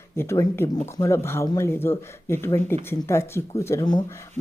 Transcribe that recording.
ఎటువంటి ముఖముల భావము లేదు, ఎటువంటి చింత చిక్కుచరము.